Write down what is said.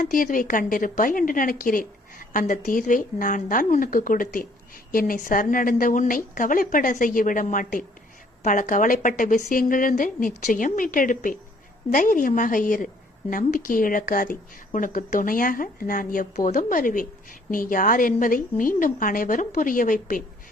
தீர்வை கண்டிருப்பாய் என்று நினைக்கிறேன். அந்த தீர்வை நான் தான் உனக்கு கொடுத்தேன். என்னை சரணடைந்த உன்னை கவலைப்பட செய்ய விட மாட்டேன். பல கவலைப்பட்ட விஷயங்களிலிருந்து நிச்சயம் மீட்டெடுப்பேன். தைரியமாக இரு, நம்பிக்கையை இழக்காதே. உனக்கு துணையாக நான் எப்போதும் வருவேன். நீ யார் என்பதை மீண்டும் அனைவரும் புரிய வைப்பேன்.